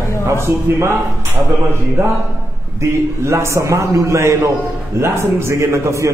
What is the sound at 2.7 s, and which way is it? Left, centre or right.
A man's voice, right.